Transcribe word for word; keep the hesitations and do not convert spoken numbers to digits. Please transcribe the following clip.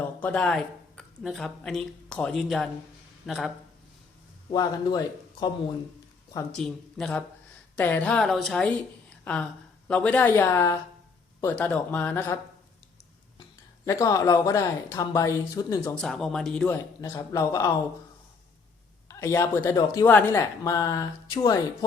อกก็ได้ นะครับ อันนี้ขอยืนยันนะครับ ว่ากันด้วยข้อมูลความจริงนะครับ แต่ถ้าเราใช้ เราไม่ได้ยาเปิดตาดอกมานะครับ แล้วก็เราก็ได้ทำใบชุดหนึ่ง สอง สามออกมาดีด้วยนะครับ เราก็เอา ยาเปิดตาดอกที่ว่านี่แหละมาช่วย